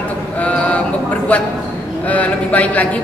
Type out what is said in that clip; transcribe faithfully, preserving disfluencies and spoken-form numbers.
Untuk uh, berbuat uh, lebih baik lagi.